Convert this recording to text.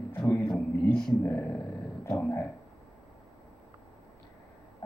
处于一种迷信的状态。